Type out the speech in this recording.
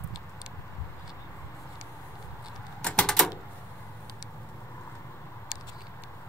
(no speech)